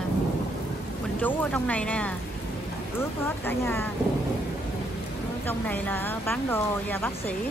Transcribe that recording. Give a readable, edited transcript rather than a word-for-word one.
Mình trú ở trong này nè, ướt hết cả nhà. Ở trong này là bán đồ và bác sĩ.